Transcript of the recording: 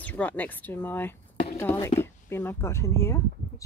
Right next to my garlic bin I've got in here, which